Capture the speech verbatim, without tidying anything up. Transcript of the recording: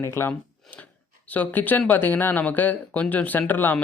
பண்ணிக்கலாம். So kitchen பார்த்தீங்கன்னா நமக்கு கொஞ்சம் சென்ட்ரலாக.